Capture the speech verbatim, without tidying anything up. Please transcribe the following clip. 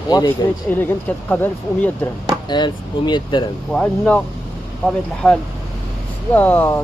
Watch Fit Elegant كتبقى ب ألف ومية درهم. ألف ومية درهم. وعندنا بطبيعة الحال.